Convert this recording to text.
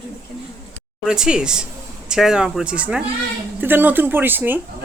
পরেছিস? ছেঁড়া জামা পরেছিস না? তুই তো নতুন পরিসনি।